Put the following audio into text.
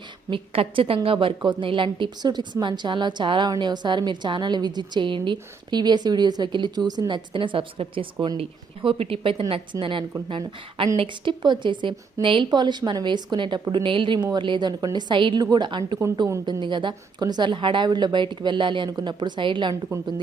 మీకు ఖచ్చితంగా వర్క్ అవుతుంది. ఇలాంటి టిప్స్ ట్రిక్స్ మన ఛానల్ చాలా ఉన్నాయి. ఒకసారి మీరు ఛానల్ విజిట్ చేయండి. ప్రీవియస్ వీడియోస్లోకి వెళ్ళి చూసి నచ్చితేనే సబ్స్క్రైబ్ చేసుకోండి. I hope ఈ టిప్ అయితే నచ్చిందని అనుకుంటున్నాను. And next tip వచ్చేసి నెయిల్ పాలిష్ మనం వేసుకునేటప్పుడు నెయిల్ రిమూవర్ లేదు అనుకోండి, సైడ్లు కూడా అంటుకుంటూ ఉంటుంది కదా. కొన్నిసార్లు హడావిడిలో బయటికి వెళ్ళాలి అనుకున్నప్పుడు సైడ్లు అంటుకుంటుంది.